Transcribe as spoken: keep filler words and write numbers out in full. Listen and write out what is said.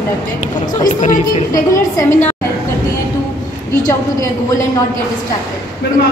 So इस तरह की regular seminar help करती हैं to reach out to their goal and not get distracted.